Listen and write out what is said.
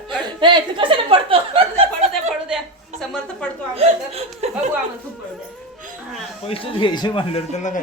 ए, तू कशाने पडतो? पडू द्या, पडू द्या, पडू द्या. समर्थ पडतो आमच्या तर. बघू आम्हाला खूप पडू द्या. पैसेच घ्यायचे म्हणलं त्याला काय.